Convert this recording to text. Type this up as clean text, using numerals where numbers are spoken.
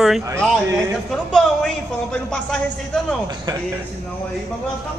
Hein? Vai, mas tá ficando bom, hein? Falando pra ele não passar a receita não. Porque senão aí o bagulho vai ficar